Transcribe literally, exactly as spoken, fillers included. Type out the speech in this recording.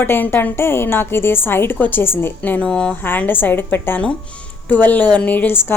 ఒకటి ఏంటంటే నాకు ఇది సైడ్కి వచ్చేసింది. నేను హ్యాండ్ సైడ్కి పెట్టాను. Twelve needles.